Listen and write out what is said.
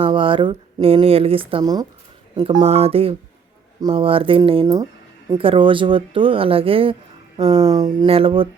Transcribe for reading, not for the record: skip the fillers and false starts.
వారు నేను వెలిగిస్తాము. ఇంకా మాది మా వారిది నేను. ఇంకా రోజు ఒత్తు అలాగే నెల ఒత్తు.